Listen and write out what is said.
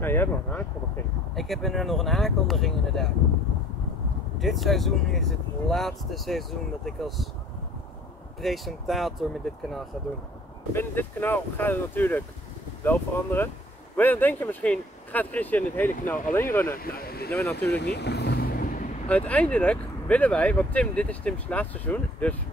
Ja, jij hebt nog een aankondiging. Ik heb inderdaad nog een aankondiging inderdaad. Dit seizoen is het laatste seizoen dat ik als presentator met dit kanaal ga doen. Binnen dit kanaal gaat het natuurlijk wel veranderen. Maar dan denk je misschien, gaat Christian dit hele kanaal alleen runnen? Nou, dat willen we natuurlijk niet. Uiteindelijk willen wij, want Tim, dit is Tim's laatste seizoen, dus.